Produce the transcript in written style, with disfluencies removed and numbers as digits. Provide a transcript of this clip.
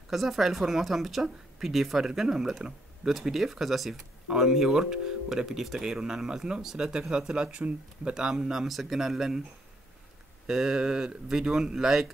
ከዛ file format ኧን ብቻ PDF አድርገን መምረጥ ነው። .pdf፣ ከዛ save። አሁንም ይሄ Word ወደ PDF ተቀይሮናል ማለት ነው። ስለተከታተላችሁን በጣም እናመሰግናለን። ቪዲዮን like